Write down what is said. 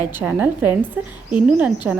Channel friends. ಇನ್ನೂ ನನ್ನ channel.